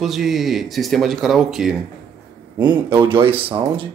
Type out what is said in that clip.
De sistema de karaokê, né? Um é o Joysound.